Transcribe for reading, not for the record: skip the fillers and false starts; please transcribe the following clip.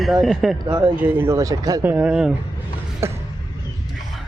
Daha önce ünlü olacak galiba.